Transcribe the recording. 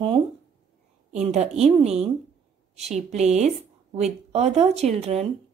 Home. In the evening, she plays with other children.